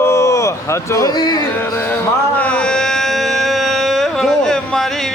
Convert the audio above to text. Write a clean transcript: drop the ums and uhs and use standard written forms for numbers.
હાચું. મારી.